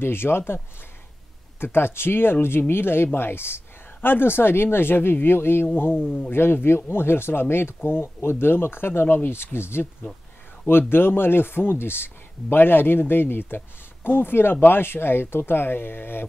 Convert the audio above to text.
DJ, Tatia, Ludmilla e mais. A dançarina já viveu um relacionamento com Odama, cada nome esquisito, Odama Lefundes, bailarina da Anitta. Confira abaixo, então tá,